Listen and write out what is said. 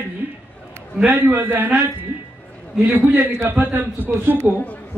Mradi wa zahanati nilikuja nikapata msukosuko.